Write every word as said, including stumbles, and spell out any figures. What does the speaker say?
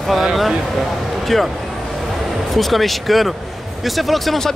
Falando, né? Aqui, ó. Fusca mexicano. E você falou que você não sabe.